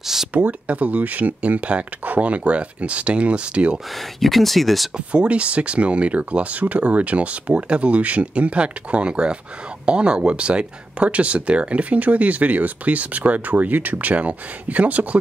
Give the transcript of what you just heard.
Sport Evolution Impact Chronograph in stainless steel. You can see this 46mm Glashütte Original Sport Evolution Impact Chronograph on our website. Purchase it there, and if you enjoy these videos, please subscribe to our YouTube channel. You can also click